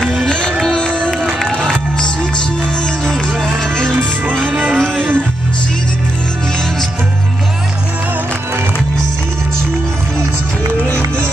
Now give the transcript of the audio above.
And blue. See China right in front of you. See the canyons broken by cloud. See the tuna fleets clearing the